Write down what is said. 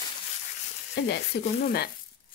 Ed è, secondo me,